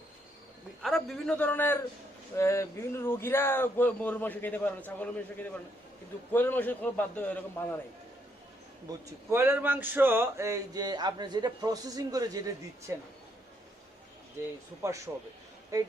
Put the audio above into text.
আরো বিভিন্ন ধরনের বিভিন্ন রোগীরা গরুর মাংস খেতে পারে না, ছাগলের মাংস খেতে পারে না, কিন্তু কোয়েলের মাংসের কোনো বাধ্য এরকম বাধা নাই। বুঝছি। কোয়েলের মাংস এই যে আপনি যেটা প্রসেসিং করে যেটা দিচ্ছেন যে সুপার শপে, এই।